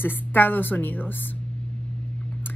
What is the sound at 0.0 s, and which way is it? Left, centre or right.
Speech, left.